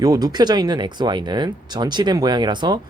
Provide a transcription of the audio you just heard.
요 눕혀져 있는 XY는 전치된 모양이라서